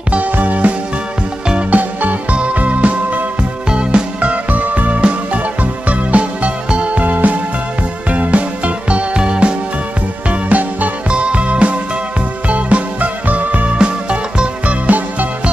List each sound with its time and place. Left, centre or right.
0.1 s music: right
14.9 s music: right